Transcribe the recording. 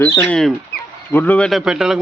కానీ గుడ్లు పెట్టే పెట్టెలకు.